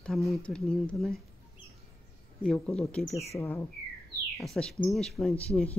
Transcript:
Tá muito lindo, né? E eu coloquei, pessoal, essas minhas plantinhas aqui.